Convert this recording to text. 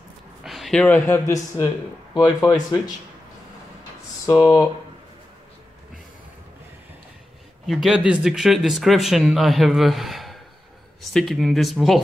Here I have this Wi-Fi switch. So you get this description I have stick it in this wall.